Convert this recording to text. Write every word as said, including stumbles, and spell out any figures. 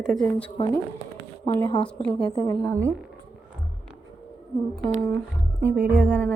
అయితే చేయించుకొని మళ్ళీ హాస్పిటల్కి అయితే వెళ్ళాలి. ఇంకా ఈ వీడియో కానీ.